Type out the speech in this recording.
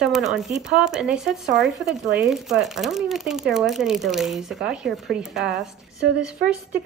Someone on Depop, and they said sorry for the delays, but I don't even think there was any delays. It got here pretty fast. So this first sticker